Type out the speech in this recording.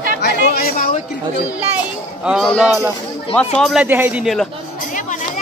हजुर ल ल म सबलाई देखाइदिने ल।